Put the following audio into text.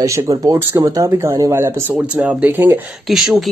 दर्शक रिपोर्ट्स के मुताबिक आने वाले एपिसोड्स में आप देखेंगे कि शो की।